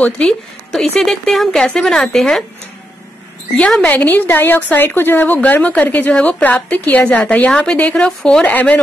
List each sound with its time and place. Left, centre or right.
0.0 s speech: centre
0.7 s speech: centre
3.8 s a woman's voice: left